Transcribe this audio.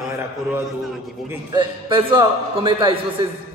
Era a coroa do Burger King. Pessoal, comenta aí se vocês.